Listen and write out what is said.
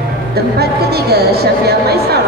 Tempat ketiga, Syafia Maisara.